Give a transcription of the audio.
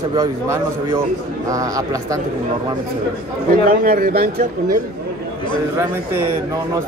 Se vio abismal, no se vio aplastante como normalmente se ve. ¿Vendrá una revancha con él? Pues realmente no.